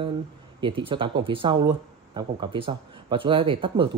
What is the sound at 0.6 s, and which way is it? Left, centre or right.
Speech, centre.